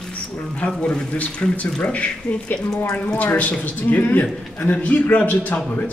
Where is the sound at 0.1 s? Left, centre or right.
Left.